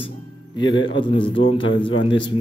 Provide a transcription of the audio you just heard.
Yere adınızı, doğum tarihinizi ve anne isminizi